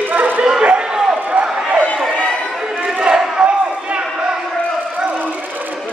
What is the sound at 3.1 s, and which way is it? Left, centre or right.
Battle cry, centre.